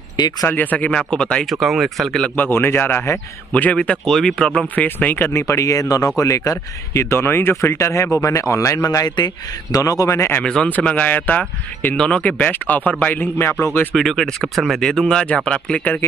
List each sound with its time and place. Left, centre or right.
0.5 s speech: left
0.9 s speech: centre
1.4 s speech: centre
2.3 s speech: left; by 4.6 s centre
4.7 s speech: left
5.3 s speech: left
7.7 s speech: left
10.4 s speech: centre; by 13.7 s left
13.9 s speech: centre